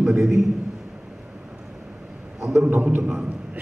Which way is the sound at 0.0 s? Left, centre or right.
Centre.